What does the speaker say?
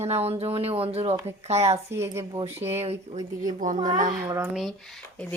না অঞ্জুমণি অঞ্জুর অপেক্ষায় আছি, এই যে বসে ওইদিকে বন্দনা মরমি এদিকে।